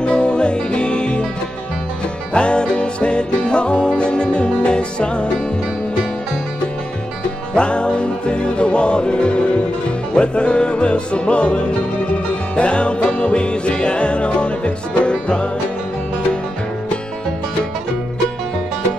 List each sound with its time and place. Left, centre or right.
0.0 s music: left
2.3 s music: left
7.5 s music: left